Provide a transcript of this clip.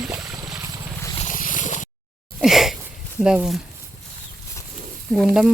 എന്താ ഗുണ്ടം.